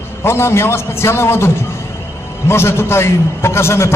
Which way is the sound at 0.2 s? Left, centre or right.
Left.